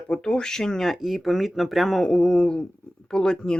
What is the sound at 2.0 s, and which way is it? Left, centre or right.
Speech, centre.